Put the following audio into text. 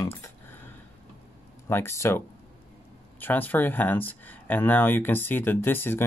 Like so. Transfer your hands, and now you can see that this is going